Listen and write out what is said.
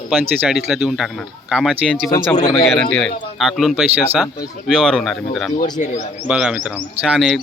45ला देऊन टाकणार. कामाची यांची पण संपूर्ण गॅरंटी राहील. आकलून पैशाचा व्यवहार होणार आहे मित्रांनो. प्युअर शेर आहे. बघा मित्रांनो, छान आहे.